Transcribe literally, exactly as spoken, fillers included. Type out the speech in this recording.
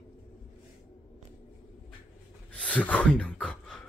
すごいなんか。